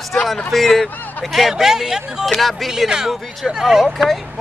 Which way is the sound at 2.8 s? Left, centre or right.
Centre.